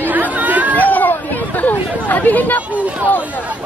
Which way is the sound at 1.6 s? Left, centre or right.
Left.